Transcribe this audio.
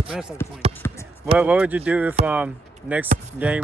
That's not the point. What would you do if next game?